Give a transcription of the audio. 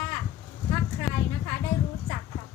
ถ้าใครนะคะได้รู้จักกับ